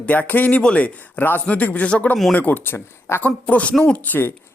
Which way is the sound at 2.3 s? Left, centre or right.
Left.